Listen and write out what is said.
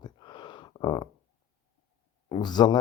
В